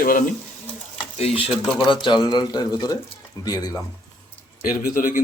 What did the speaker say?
এবার আমি এই সেদ্ধ করা চাল ডালটা এর ভেতরে দিয়ে দিলাম। এর ভেতরে।